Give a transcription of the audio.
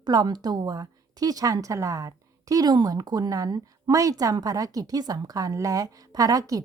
ปลอมตัวที่ชาญฉลาดที่ดูเหมือนคุณนั้นไม่จำภารกิจที่สำคัญและภารกิจ